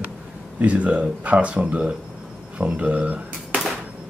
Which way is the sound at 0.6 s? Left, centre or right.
Right.